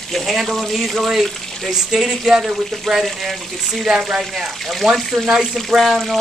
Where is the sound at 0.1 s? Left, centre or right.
Centre.